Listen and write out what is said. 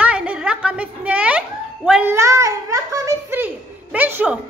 Line الرقم 2 وال line رقم 3. بنشوف.